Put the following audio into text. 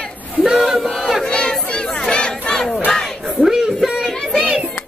No more. Resist. We say.